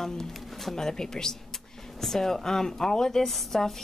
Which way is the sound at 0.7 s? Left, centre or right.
Centre.